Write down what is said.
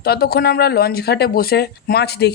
ততক্ষণ আমরা লঞ্চ ঘাটে বসে মাছ দেখি।